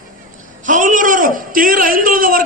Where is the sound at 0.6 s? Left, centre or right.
Right.